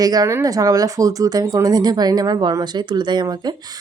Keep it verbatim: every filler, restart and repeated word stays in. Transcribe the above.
এই কারণে না সকালবেলা ফুল তুলতে আমি কোনোদিনই পারি না, আমার বরমশাই তুলে দেয় আমাকে।